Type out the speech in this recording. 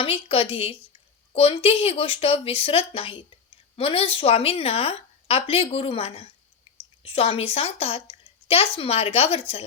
स्वामी कधीच कोणतीही गोष्ट विसरत नाहीत, म्हणून स्वामींना आपले गुरु माना. स्वामी सांगतात त्याच मार्गावर चला.